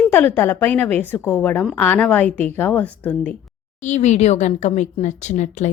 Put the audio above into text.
అక్షింతలు తలపైన వేసుకోవడం ఆనవాయితీగా వస్తుంది. ఈ వీడియో కనుక మీకు నచ్చినట్లయితే.